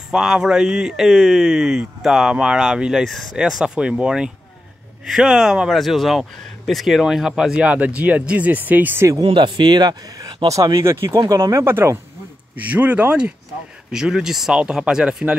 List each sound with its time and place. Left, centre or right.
0.1 s speech: centre; by 9.0 s right
9.3 s speech: right
11.1 s speech: right
11.6 s speech: right
12.5 s speech: centre